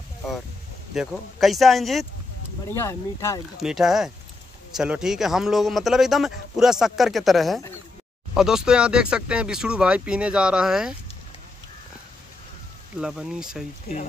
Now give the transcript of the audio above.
और देखो कैसा है इंजीत? बढ़िया है, मीठा है। मीठा है, चलो ठीक है। हम लोग मतलब एकदम पूरा शक्कर के तरह है। और दोस्तों यहाँ देख सकते हैं विष्णु भाई पीने जा रहा है लबनी सहित।